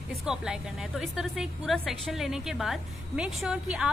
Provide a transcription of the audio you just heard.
इसको अप्लाई करना है। तो इस तरह से एक पूरा सेक्शन लेने के बाद मेक श्योर कि आप